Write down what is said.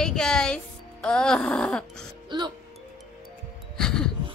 Hey guys! Look.